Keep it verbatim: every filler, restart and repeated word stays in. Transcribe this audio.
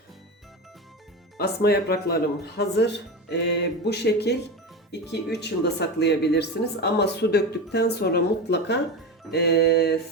Asma yapraklarım hazır. Ee, bu şekil iki üç yılda saklayabilirsiniz ama su döktükten sonra mutlaka e,